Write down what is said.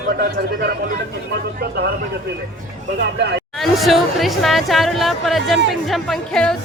खरेदी करा, मुलीला किंमत फक्त 10 रुपये घेतलेले. बघा आपल्या. अंशू, कृष्णा, चारूला परत जम्पिंग जम्पिंग खेळवते.